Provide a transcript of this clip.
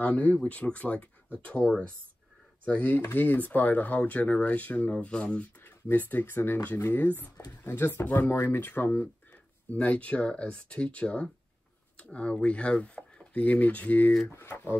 Anu, which looks like a torus. So he inspired a whole generation of mystics and engineers. And just one more image from nature as teacher. We have the image here of